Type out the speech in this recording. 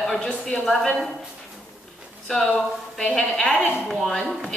Or just the 11? So they had added one.